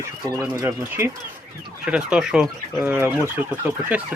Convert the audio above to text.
Половину вже вночі. Через те, що мусив то все почистити.